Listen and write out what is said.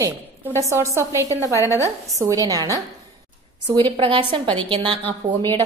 ഇവിടെ source of light എന്ന് പറയുന്നത് സൂര്യനാണ്. സൂര്യപ്രകാശം പതിക്കുന്ന ആ ഭൂമിയുടെ